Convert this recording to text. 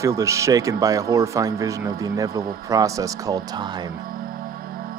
Field is shaken by a horrifying vision of the inevitable process called time.